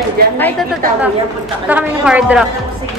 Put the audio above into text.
Ay, ito. Ito kami ng Hard Rock.